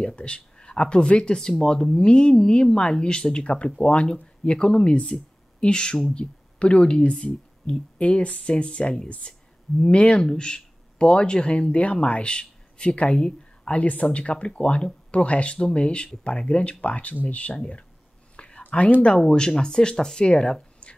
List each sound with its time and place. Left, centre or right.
0.0 s speech: left
18.3 s whispering: left
19.0 s speech: centre